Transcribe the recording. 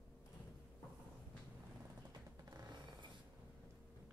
(no speech)